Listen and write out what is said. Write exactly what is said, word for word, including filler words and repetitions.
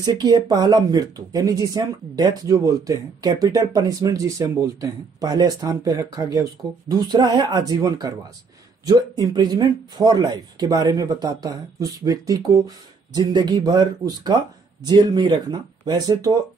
जैसे कि ये पहला मृत्यु, यानी जिसे हम डेथ जो बोलते हैं, कैपिटल पनिशमेंट जिसे हम बोलते हैं, पहले स्थान पर रखा गया उसको। दूसरा है आजीवन कारावास, जो imprisonment for life के बारे में बताता है, उस व्यक्ति को जिंदगी भर उसका जेल में ही रखना। वैसे तो।